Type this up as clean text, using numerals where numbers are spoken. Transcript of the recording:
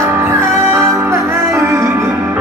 마음은.